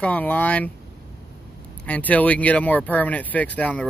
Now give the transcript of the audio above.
Online until we can get a more permanent fix down the road.